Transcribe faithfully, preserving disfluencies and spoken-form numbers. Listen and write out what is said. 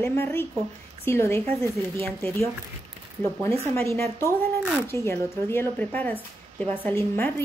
Más rico si lo dejas desde el día anterior. Lo pones a marinar toda la noche y al otro día lo preparas. Te va a salir más rico.